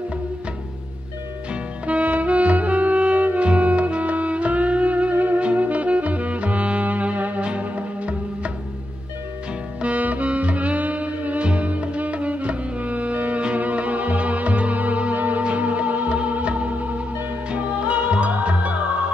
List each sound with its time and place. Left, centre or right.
1.5 s music: right
9.8 s music: right